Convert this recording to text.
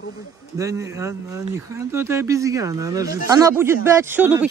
Да не, она не, ну это обезьяна, она же. Она будет брать все, но.